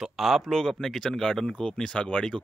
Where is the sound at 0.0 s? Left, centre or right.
Centre.